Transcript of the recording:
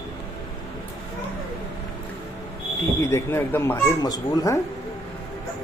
TV देखने में एकदम माहिर मशगूल हैं।